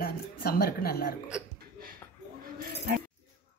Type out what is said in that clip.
சம்மருக்கு நல்லாயிருக்கும்.